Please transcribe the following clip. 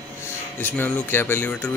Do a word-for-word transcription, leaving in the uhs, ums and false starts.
इसमें हम लोग कैप एलिवेटर भी।